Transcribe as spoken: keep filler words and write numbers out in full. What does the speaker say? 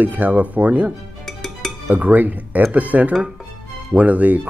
California, a great epicenter, one of the